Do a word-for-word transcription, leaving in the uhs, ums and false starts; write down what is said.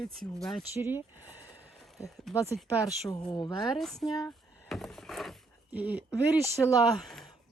Ввечері двадцять першого вересня і вирішила.